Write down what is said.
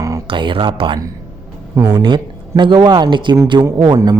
Kahirapan. Ngunit nagawa ni Kim Jong-un na